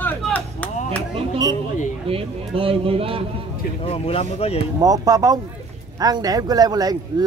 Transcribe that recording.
Nhập bóng tốt, điểm 10-13. 15 mới có gì. Một pha bóng ăn điểm của Lê Văn Luyện.